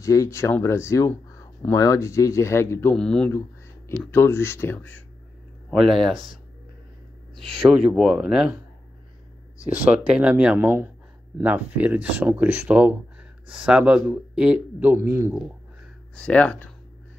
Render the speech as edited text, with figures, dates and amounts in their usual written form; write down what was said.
DJ Tião Brasil, o maior DJ de reggae do mundo em todos os tempos. Olha essa. Show de bola, né? Você só tem na minha mão na Feira de São Cristóvão, sábado e domingo, certo?